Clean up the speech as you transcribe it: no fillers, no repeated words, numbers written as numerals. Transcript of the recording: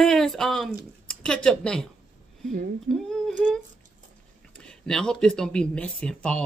Ketchup down. Now I hope this don't be messy and fall.